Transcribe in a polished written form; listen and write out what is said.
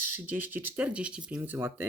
30-45 zł.